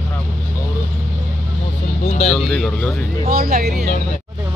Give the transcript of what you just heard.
जल्दी कर लो जी। और लग रही है।